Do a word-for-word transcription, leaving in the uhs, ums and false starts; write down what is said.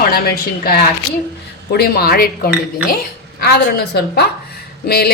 ಒಣಮೆಣ್ಸಿನ್ಕಾಯಿ ಹಾಕಿ ಪುಡಿ ಮಾಡಿಟ್ಕೊಂಡಿದ್ದೀನಿ. ಆದ್ರೂ ಸ್ವಲ್ಪ ಮೇಲೆ.